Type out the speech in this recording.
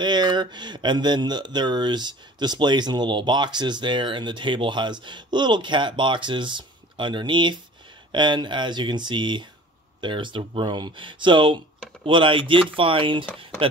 There, and then there's displays in little boxes there, and the table has little cat boxes underneath, and as you can see, there's the room. So what I did find that